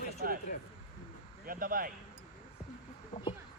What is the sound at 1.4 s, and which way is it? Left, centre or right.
Speech, right.